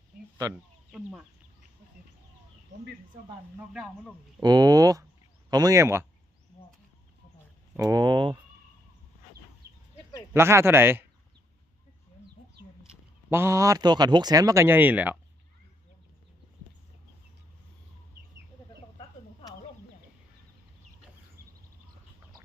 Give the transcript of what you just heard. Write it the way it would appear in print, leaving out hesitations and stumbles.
ต้น ต้นหมาก ผมบินชาวบ้านนอกดาวมาลง โอ้ ของมึงเองบ่ โอ้ ราคาเท่าไหร่ ป๊าดโธ่ คัน 600,000 มันก็ใหญ่แหล้ว ต้องตัดต้นมะพร้าวลงเนี่ย